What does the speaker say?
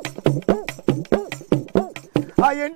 ఆ.